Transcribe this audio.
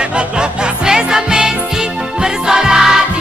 Sve za mesi brzo radi.